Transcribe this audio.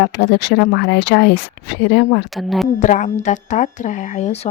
प्रदक्षिणा मारायच्या आहे. फेऱ्या मारताना द्राम दत्तात्रयाय.